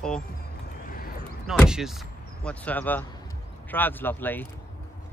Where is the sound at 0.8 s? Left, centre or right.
Left.